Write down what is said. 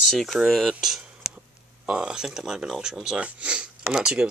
Secret. I think that might have been Ultra, I'm sorry. I'm not too good.